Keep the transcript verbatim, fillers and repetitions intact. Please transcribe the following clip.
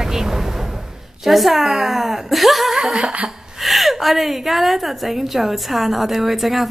見。早晨，我哋而家咧就整早餐，我哋會整。